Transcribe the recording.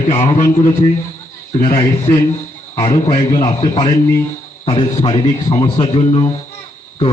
আহ্বান করেছে, তেনারা এসছেন। আরও কয়েকজন আসতে পারেননি তাদের শারীরিক সমস্যার জন্য। তো।